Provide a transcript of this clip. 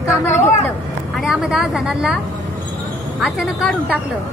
कामाला घेतलं आणि आम्ही 10 जणांना अचानक काढून टाकलं.